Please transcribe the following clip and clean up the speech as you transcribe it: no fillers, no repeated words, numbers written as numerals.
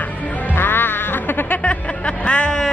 Ah.